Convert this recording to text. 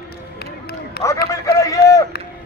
आगे मिलकर आइए।